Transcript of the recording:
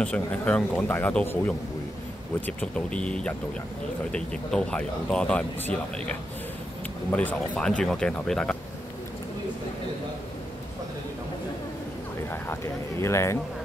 信喺香港大家都好容易會接觸到啲印度人，而佢哋亦都係好多都係穆斯林嚟嘅。咁啊，呢時候我反轉個鏡頭俾大家，你睇下幾靚。